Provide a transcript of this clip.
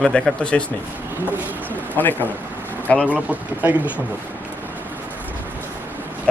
দেখার তো শেষ নেই, অনেক কালার, কালারগুলো প্রত্যেকটাই কিন্তু সুন্দর।